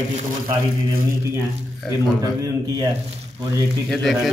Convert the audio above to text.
तो वो सारी चीज़ें उन्हीं की हैं, ये मोटर भी उनकी है और ये किट। ये देखें।